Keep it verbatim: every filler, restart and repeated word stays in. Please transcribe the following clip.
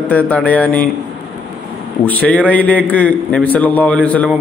തടയാൻ ഉഷൈറയിലേക്ക് നബി സല്ലല്ലാഹു അലൈഹി വസല്ലം.